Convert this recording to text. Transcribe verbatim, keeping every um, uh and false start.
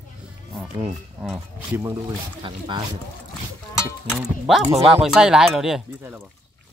อืม อืม ชิมเบิ่งดูเลยขาดน้ำปลาเถอะ บ้าข่อยว่าข่อยใส่หลายแล้วดิ บีใส่แล้วบ่